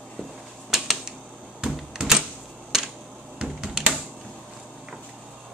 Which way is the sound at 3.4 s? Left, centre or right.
Centre.